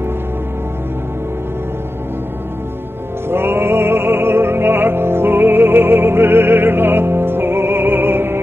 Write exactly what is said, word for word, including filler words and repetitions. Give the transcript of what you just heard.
Calma come la tomba.